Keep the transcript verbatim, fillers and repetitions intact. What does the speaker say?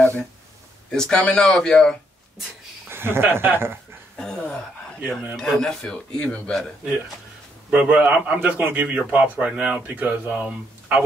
Happen. It's coming off, y'all. Yeah, man. Damn, that feel even better. Yeah. Bro, bro, I'm, I'm just gonna give you your props right now because um, I